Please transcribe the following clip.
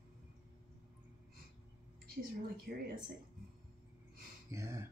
She's really curious. Yeah.